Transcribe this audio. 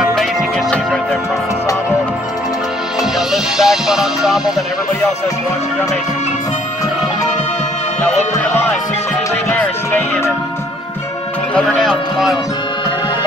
Phasing issues right there, front ensemble. You got Lizzie back, front ensemble, then everybody else has to watch the drum majors. Now look for your lines. As soon as you're there, stay in it. Cover down, miles.